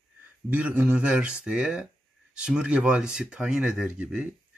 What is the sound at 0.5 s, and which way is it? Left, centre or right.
Speech, centre.